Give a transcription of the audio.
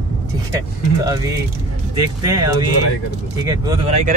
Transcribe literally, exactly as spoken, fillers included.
ठीक है। तो अभी देखते हैं अभी, ठीक है, गोद भराई करें।